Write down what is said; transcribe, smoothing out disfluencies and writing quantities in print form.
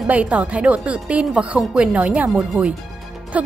Bày tỏ thái độ tự tin và không quên nói nhảm một hồi. Thực.